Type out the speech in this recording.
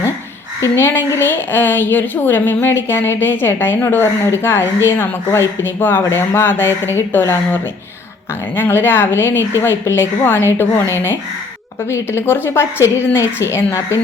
പിന്നെയാണെങ്കിൽ ഈ ഒരു ചൂരമീൻ മേടിക്കാനായിട്ട് ചേട്ടായി എന്നോട് പറഞ്ഞു, ഒരു കാര്യം ചെയ്യാം, നമുക്ക് വൈപ്പിനി പോകാം, അവിടെ ആകുമ്പോൾ ആദായത്തിന് കിട്ടുമല്ലോ എന്ന് പറഞ്ഞു. അങ്ങനെ ഞങ്ങൾ രാവിലെ എണീറ്റ് വൈപ്പിലേക്ക് പോകാനായിട്ട് പോണേണേ. അപ്പോൾ വീട്ടിൽ കുറച്ച് പച്ചരി ഇരുന്നേച്ചി, എന്നാൽ പിന്നെ.